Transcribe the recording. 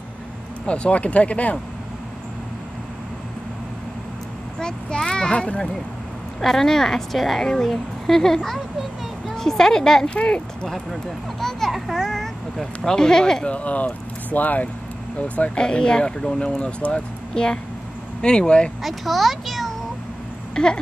Oh, so I can take it down. But Dad. What happened right here? I don't know. I asked her that earlier. I didn't know. She said it doesn't hurt. What happened right there? It doesn't hurt. Okay. Probably like the slide. It looks like an injury after going down one of those slides. Yeah. Anyway. I told you.